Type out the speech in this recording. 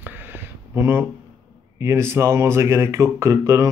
Bunu yenisini almanıza gerek yok. Kırıkların.